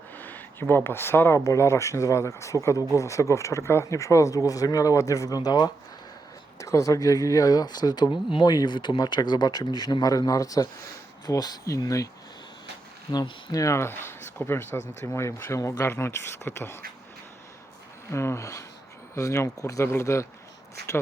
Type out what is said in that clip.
I była Sara albo Lara się nazywała, taka suka długowłosego owczarka. Nie przypadam z długowłosymi, ale ładnie wyglądała. Tylko tak jak ja wtedy to mojej wytłumaczę, jak zobaczę gdzieś na marynarce włos innej. No, nie, ale skupiam się teraz na tej mojej, muszę ją ogarnąć, wszystko to. Z nią, kurde, blade.